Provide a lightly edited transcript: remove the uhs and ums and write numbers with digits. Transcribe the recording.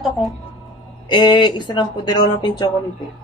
Ko. Eh, isa lang po, dalawa lang po yung chocolate eh.